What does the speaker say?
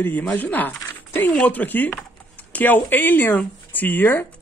Imaginar. Tem um outro aqui, que é o Alien Tier.